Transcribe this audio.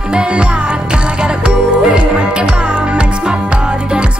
Bella, I got a ooh, makes my body dance.